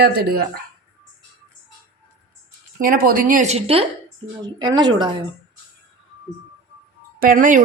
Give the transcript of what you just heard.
ഇടുക. ഇങ്ങനെ പൊതിഞ്ഞ് വെച്ചിട്ട് എണ്ണ ചൂടായോ? ഇപ്പം എണ്ണ.